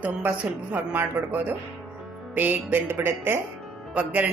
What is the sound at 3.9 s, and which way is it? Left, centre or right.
Speech, right.